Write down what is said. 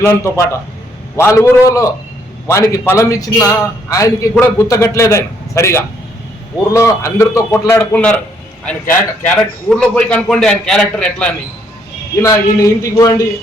పిల్లలతో పాటు వాళ్ళ ఊరిలో వానికి పొలం ఇచ్చిన ఆయనకి కూడా గుత్తకట్టలేదు ఆయన సరిగా. ఊర్లో అందరితో కొట్లాడుకున్నారు. ఆయన క్యారెక్టర్ ఊర్లో పోయి కనుక్కోండి ఆయన క్యారెక్టర్ ఎట్లా అని. ఈయన ఇంటికి పోండి.